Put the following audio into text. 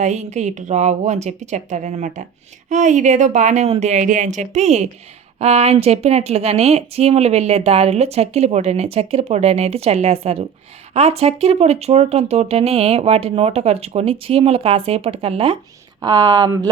ఇంకా ఇటు రావు అని చెప్పి చెప్తాడనమాట. ఇదేదో బాగానే ఉంది ఐడియా అని చెప్పి ఆయన చెప్పినట్లుగానే చీమలు వెళ్ళే దారిలో చక్కెర పొడి అనేది చల్లేస్తారు. ఆ చక్కెర పొడి చూడటంతోనే వాటి నోట ఖర్చుకొని చీమలు కాసేపటికల్లా.